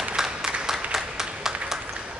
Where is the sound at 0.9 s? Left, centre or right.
Centre.